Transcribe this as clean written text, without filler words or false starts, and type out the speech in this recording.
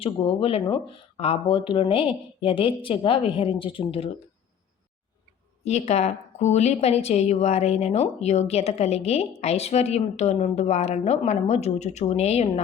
గోవులను ఆబోతులునే యథేచ్ఛగా విహరించుచుందురు. ఇక కూలీ పని చేయువారైనను యోగ్యత కలిగి ఐశ్వర్యముతో నుండు వారలను మనము జూచుచూనేయున్నాము.